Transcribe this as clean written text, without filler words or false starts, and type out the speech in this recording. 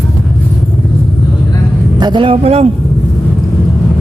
Dadalawa pa lang.